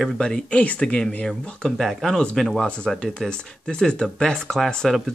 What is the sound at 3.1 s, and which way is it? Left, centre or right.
Speech, centre.